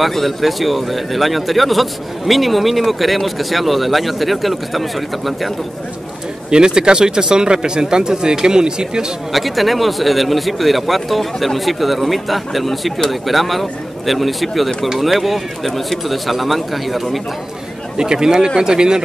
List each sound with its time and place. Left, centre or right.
0.0 s speech: centre
6.5 s speech: right
9.3 s speech: centre
17.9 s speech: right